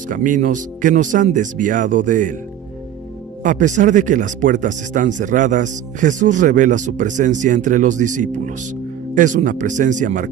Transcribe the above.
Caminos que nos han desviado de Él. A pesar de que las puertas están cerradas, Jesús revela su presencia entre los discípulos. Es una presencia marcada.